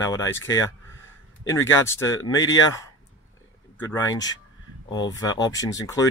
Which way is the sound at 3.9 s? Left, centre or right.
Centre.